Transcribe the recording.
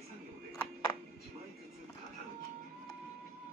作業で1枚ずつ型抜き。